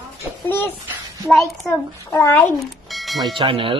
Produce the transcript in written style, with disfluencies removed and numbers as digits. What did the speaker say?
Please like, subscribe my channel.